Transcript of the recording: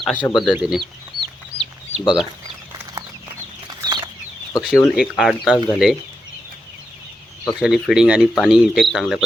अशा पद्धतीने बघा, पक्षी येऊन एक 8 तास झाले. पक्ष्यांनी फिडिंग आणि पाणी इंटेक चांगल्या.